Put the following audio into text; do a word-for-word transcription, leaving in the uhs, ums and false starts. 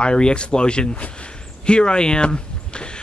Fiery explosion. Here I am.